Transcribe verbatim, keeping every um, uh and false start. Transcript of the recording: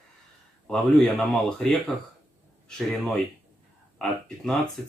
Ловлю я на малых реках шириной от пятнадцати.